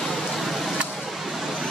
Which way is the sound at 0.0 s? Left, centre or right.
Centre.